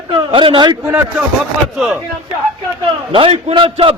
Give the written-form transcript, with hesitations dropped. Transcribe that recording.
अरे नाही कुणाच्या बापाचं, नाही कुणाच्या.